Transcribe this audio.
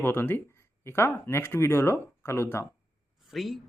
పోతుంది. ఇక నెక్స్ట్ వీడియోలో కలుద్దాం. ఫ్రీ.